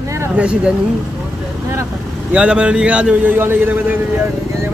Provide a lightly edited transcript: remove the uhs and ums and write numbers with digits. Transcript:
Ini si Dani.